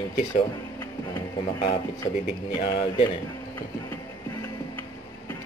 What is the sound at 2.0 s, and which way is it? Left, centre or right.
Speech, left.